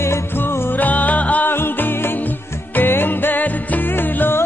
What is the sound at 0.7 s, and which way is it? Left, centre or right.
Music, left.